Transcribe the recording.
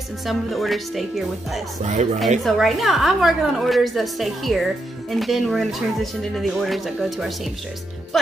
And some of the orders stay here with us. Right. And so right now I'm working on orders that stay here, and then we're going to transition into the orders that go to our seamstress.